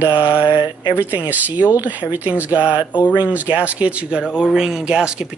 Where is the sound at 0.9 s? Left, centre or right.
Right.